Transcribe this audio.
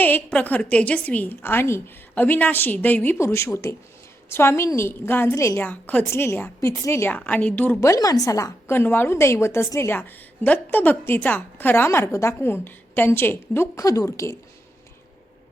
एक प्रखर तेजस्वी आणि अविनाशी दैवी पुरुष होते. स्वामींनी गांजलेल्या, खचलेल्या, पिचलेल्या आणि दुर्बल माणसाला कनवाळू दैवत असलेल्या दत्तभक्तीचा खरा मार्ग दाखवून त्यांचे दुःख दूर केले.